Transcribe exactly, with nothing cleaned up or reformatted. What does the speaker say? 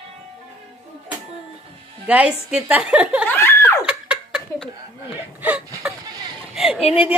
Guys, kita ini dia.